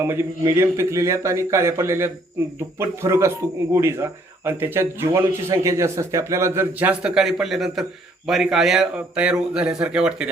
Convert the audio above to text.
म्हणजे मीडियम पिकलेल्या आणि काळ्या पडलेल्या दुप्पट फरक असतो गोडीचा आणि त्याच्यात जीवाणूची संख्या जास्त असते. आपल्याला जर जास्त काळी पडल्यानंतर बारीक आळ्या तयार झाल्यासारख्या वाटते.